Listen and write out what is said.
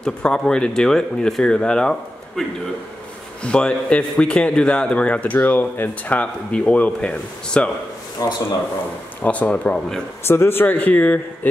The proper way to do it. We need to figure that out. We can do it. But if we can't do that, then we're gonna have to drill and tap the oil pan. So. Also not a problem. Also not a problem. Yep. So this right here